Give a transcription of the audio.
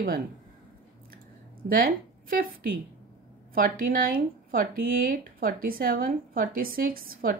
1. Then 50, 49, 48, 47, 46,